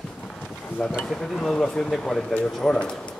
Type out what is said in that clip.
La tarjeta tiene una duración de 48 horas.